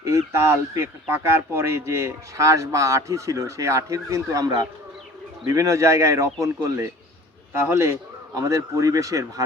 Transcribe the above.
এই তাল পাকার পরে যে শ্বাস বা আঠি ছিল, সেই আঠিও কিন্তু আমরা বিভিন্ন জায়গায় রোপণ করলে তাহলে আমাদের পরিবেশের।